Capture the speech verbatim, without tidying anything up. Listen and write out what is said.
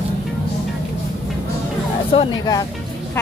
โซนนี้ก็